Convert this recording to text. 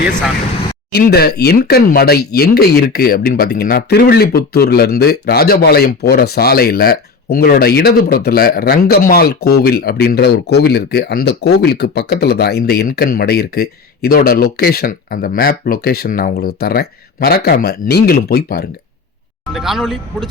சாமி. இந்த எண்கண் மடை எங்க இருக்கு அப்படின்னு பாத்தீங்கன்னா, திருவில்லிபுத்தூர்ல இருந்து ராஜபாளையம் போற சாலையில உங்களோட இடதுபுறத்துல ரங்கம்மாள் கோவில் அப்படின்ற ஒரு கோவில் இருக்கு. அந்த கோவிலுக்கு பக்கத்துல தான் இந்த எண்கண் மடை இருக்கு. இதோட லொக்கேஷன், அந்த மேப் லொக்கேஷன் நான் உங்களுக்கு தர்றேன். மறக்காம நீங்களும் போய் பாருங்க. இந்த காணொலி.